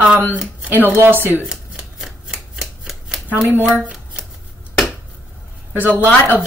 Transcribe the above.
in a lawsuit. Tell me more. There's a lot of